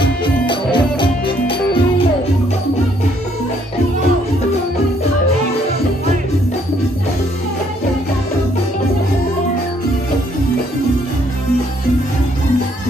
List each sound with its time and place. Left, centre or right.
0.0 s music: centre